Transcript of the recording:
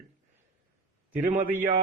திருமதியா.